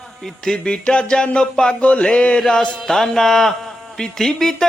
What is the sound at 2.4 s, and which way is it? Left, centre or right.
Speech, centre.